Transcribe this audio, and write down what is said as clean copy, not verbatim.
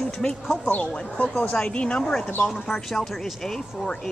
To meet Coco, and Coco's ID number at the Baldwin Park Shelter is A48.